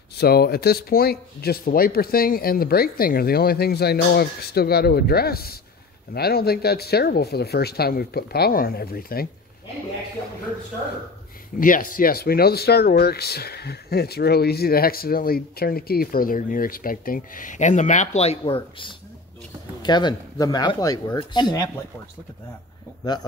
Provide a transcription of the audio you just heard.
So at this point, just the wiper thing and the brake thing are the only things I know I've still got to address. And I don't think that's terrible for the first time we've put power on everything. And we accidentally heard the starter. Yes, yes, we know the starter works. It's real easy to accidentally turn the key further than you're expecting. And the map light works. Kevin, the map light works. And the map light works. Look at that.